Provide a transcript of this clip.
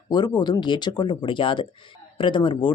ஒருபோதும் ஏற்றுக்கொள்ள முடியாது. பிரதமர் மோடி.